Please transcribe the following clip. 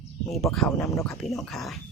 มีบ่เข้านำเนาะค่ะพี่น้องค่ะ